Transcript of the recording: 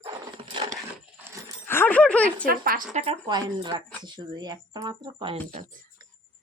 আরো রয়েছে। একটা 5 টাকার কয়েন রাখছি, শুধু এই একটা মাত্র কয়েনটা আছে।